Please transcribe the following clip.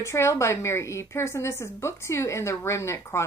Betrayal by Mary E. Pearson. This is book 2 in the Remnant Chronicles.